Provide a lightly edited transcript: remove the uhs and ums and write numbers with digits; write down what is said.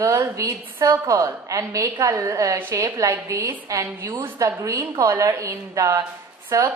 With circle and make a shape like this and use the green color in the circle.